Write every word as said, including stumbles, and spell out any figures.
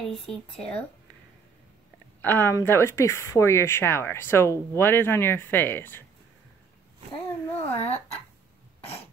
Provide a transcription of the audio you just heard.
You see too? Um, that was before your shower. So what is on your face? I don't know.